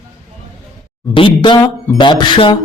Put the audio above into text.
বিদ্যা, ব্যবসা।